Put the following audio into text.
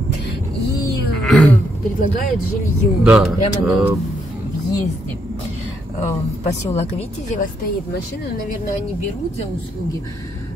И предлагает жилье. Да. Прямо на въезде в поселок Витязево стоит машина. Наверное, они берут за услуги.